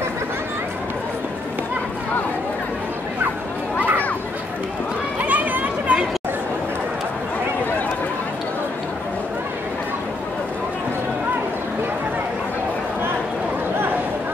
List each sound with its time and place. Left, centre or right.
5.2 s chatter: right